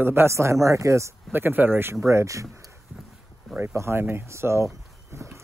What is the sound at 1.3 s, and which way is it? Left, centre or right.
Speech, right.